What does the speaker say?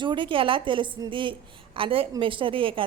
జూడీకి ఎలా తెలిసింది అదే మిస్టరీ.